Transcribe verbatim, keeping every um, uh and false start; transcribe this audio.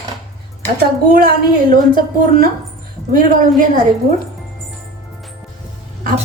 आता गूळ आणि हे लोणचं पूर्ण विरघळून घेणार आहे गूळ.